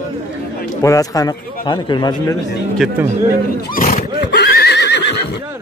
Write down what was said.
Bolasi qani? Qani ko'rmadim dedi. Ketdimi?